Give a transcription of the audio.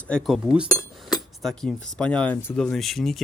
EcoBoost z takim wspaniałym, cudownym silnikiem.